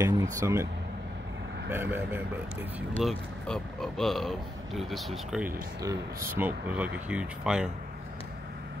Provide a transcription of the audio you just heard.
Canyon Summit. Bam, bam, bam. But if you look up above, dude, this is crazy. There's smoke. There's like a huge fire.